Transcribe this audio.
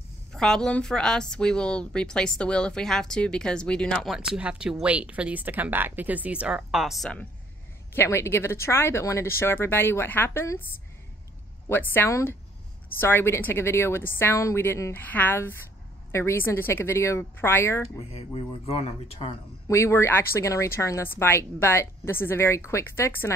problem for us. We will replace the wheel if we have to, because we do not want to have to wait for these to come back, because these are awesome. Can't wait to give it a try, but wanted to show everybody what happens, what sound. Sorry we didn't take a video with the sound. We didn't have a reason to take a video prior. We were going to return them. We were actually going to return this bike, but this is a very quick fix, and I